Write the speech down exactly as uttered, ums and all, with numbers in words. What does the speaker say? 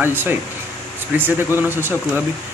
Isso aí. Você precisa ter conta no Social Club.